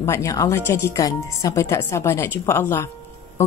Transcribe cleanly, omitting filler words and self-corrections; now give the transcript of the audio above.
Nikmat yang Allah janjikan sampai tak sabar nak jumpa Allah.